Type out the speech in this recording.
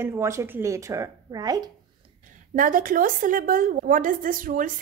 Watch it later, right? Now the closed syllable, what does this rule say?